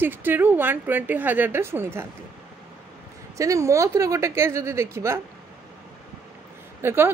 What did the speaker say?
60ରୁ 120 ହାଜାର୍ଡ଼ରେ ଶୁଣିଥାନ୍ତି। ସେମିତି ମୋଥର ଗୋଟେ କେସ୍ ଯଦି ଦେଖିବା, ଦେଖ।